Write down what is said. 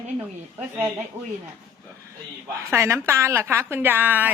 ไอ้หนุ่ยเอ้ยแฟนไอ้อุ้ยน่ะ ใส่น้ำตาลเหรอคะคุณยาย?